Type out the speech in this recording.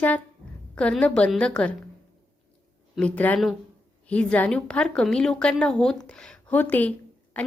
करणं बंद कर. मित्रांनो, ही जाणीव फार कमी लोकांना होते. आणि.